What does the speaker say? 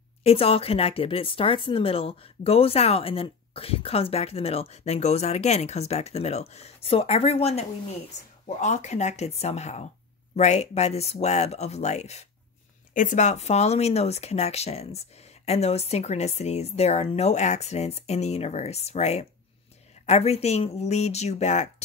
It's all connected, but it starts in the middle, goes out, and then comes back to the middle, then goes out again and comes back to the middle. So everyone that we meet, we're all connected somehow, right? By this web of life. It's about following those connections and those synchronicities. There are no accidents in the universe, right? Everything leads you back